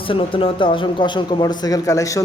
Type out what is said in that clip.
নতুন নতুন অসংখ্য অসংখ্য মোটরসাইকেল কালেকশন।